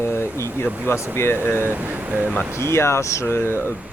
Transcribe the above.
I robiła sobie makijaż.